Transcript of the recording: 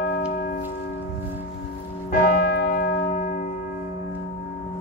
(no speech)